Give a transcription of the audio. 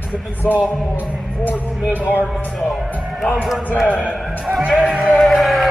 And sophomore from Fort Smith, Arkansas, number 10, JJ.